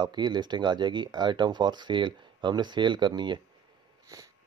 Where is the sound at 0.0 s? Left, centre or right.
Centre.